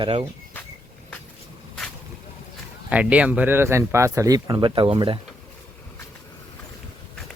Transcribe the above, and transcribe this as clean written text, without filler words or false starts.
કરાવું. આ ડેમ ભરેલો છે, એની પાછળ એ પણ બતાવું હમણાં.